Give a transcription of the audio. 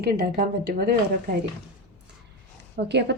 ഉണ്ടാക്കാൻ പറ്റും, അത് വേറെ കാര്യം. ഓക്കെ, അപ്പോൾ.